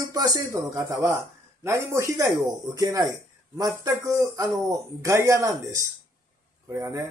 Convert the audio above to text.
90% の方は何も被害を受けない。全く、外野なんです。これはね。